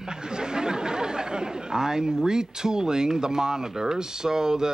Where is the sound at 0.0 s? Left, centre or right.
Right.